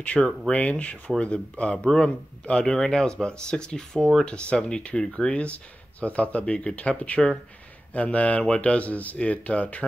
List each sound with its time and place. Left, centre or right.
0.2 s speech: centre
0.5 s speech: left
2.6 s speech: centre; by 9.8 s left